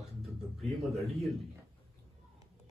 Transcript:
ಸ್ವಾತಂತ್ರ್ಯದ ಪ್ರೇಮದ ಅಡಿಯಲ್ಲಿ.